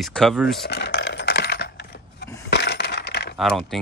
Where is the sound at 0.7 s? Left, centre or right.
Left.